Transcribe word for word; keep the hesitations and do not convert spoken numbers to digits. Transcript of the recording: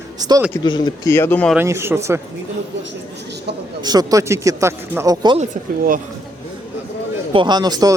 Столики дуже липкі. Я думав раніше, що це. Що то тільки так на околицях Львова. Погано столики.